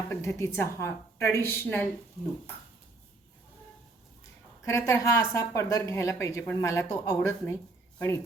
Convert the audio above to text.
पद्धतीचा हा traditional look. खरं तर हा असा पदर घ्यायला पाहिजे, पण मला तो आवडत नाही, कारण.